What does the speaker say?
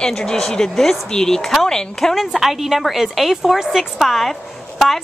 Introduce you to this beauty, Conan. Conan's ID number is A465.